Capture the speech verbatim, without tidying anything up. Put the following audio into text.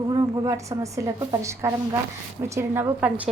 కుంగుబాటు సమస్యలకు పరిష్కారంగా మీ చిరునవ్వు పనిచేస్తుంది.